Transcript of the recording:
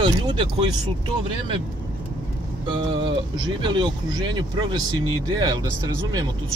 Ljude koji su u to vreme živjeli u okruženju progresivnih ideja, jel da se razumijemo, to su